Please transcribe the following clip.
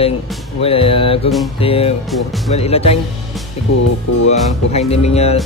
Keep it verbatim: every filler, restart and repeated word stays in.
Với lại gừng thì củ với lại là chanh thì củ củ củ hành thì mình.